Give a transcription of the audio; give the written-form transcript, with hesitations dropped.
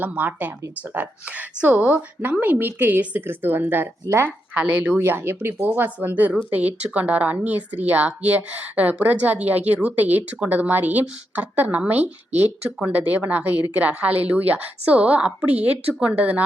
மாட்டேன் அப்படின்னு சொல்றார். ஸோ நம்மை மீட்க இயேசு கிறிஸ்து வந்தார் இல்ல? ஹல்லேலூயா. எப்படி போவாஸ் வந்து ரூத்தை ஏற்றுக்கொண்டாரோ, அந்நிய ஸ்திரீயாகிய புறஜாதியாகிய ரூத்தை ஏற்றுக்கொண்டது மாதிரி கர்த்தர் நம்மை ஏற்றுக்கொண்ட தேவனாக இருக்கிறார். ஹல்லேலூயா. ஸோ அப்படி ஏற்றுக்கொண்டதுனால.